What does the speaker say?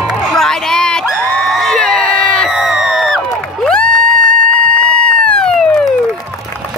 Ride it! Yes! Woo!